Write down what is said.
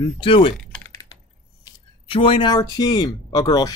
Do it. Join our team, a girl.